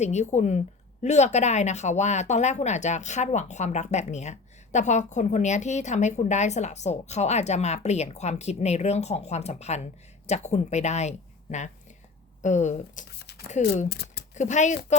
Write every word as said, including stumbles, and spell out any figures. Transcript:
สิ่งที่คุณเลือกก็ได้นะคะว่าตอนแรกคุณอาจจะคาดหวังความรักแบบนี้แต่พอคนคนนี้ที่ทำให้คุณได้สละโสดเขาอาจจะมาเปลี่ยนความคิดในเรื่องของความสัมพันธ์จากคุณไปได้นะ เออ คือคือไพ่ก็